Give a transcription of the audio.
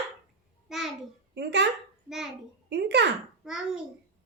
Daddy. ఇంకా? Daddy. ఇంకా? Mummy.